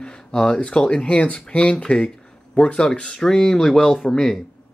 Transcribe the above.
It's called Enhanced Pancake. Works out extremely well for me.